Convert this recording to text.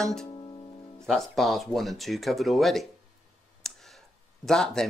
So that's bars 1 and 2 covered already. That then